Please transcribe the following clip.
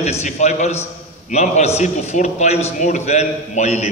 C fibers number 3 to 4 times more than myelinated.